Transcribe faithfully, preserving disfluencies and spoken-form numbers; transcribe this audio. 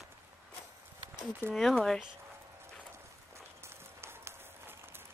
It's a new horse.